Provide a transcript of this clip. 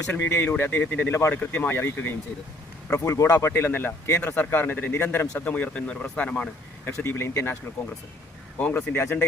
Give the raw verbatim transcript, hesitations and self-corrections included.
Social മീഡിയയിലൂടെ അദ്ദേഹത്തിന്റെ നിലപാട് കൃത്യമായി അറിയിക്കുകയും ചെയ്തു. പ്രഫുൽ ഖോഡ പട്ടേൽ എന്നല്ല, കേന്ദ്ര സർക്കാരിനെതിരെ നിരന്തരം ശബ്ദമുയർത്തുന്ന ഒരു പ്രസ്ഥാനമാണ് ലക്ഷദ്വീപിലെ ഇന്ത്യൻ നാഷണൽ കോൺഗ്രസ്. കോൺഗ്രസിന്റെ അജണ്ട.